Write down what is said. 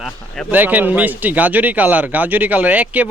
দেখেন মিষ্টি গাজরি colour, গাজরি colour একেবারে।